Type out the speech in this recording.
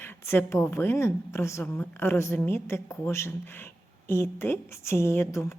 Це повинен розуміти кожен і йти з цією думкою.